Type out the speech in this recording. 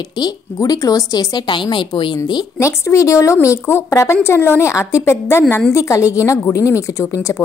పెట్టి గుడి క్లోజ్ చేసే టైం అయిపోయింది. నెక్స్ట్ వీడియోలో మీకు ప్రపంచంలోనే అతిపెద్ద నంది కలిగిన గుడిని మీకు చూపించబోతున్నాను.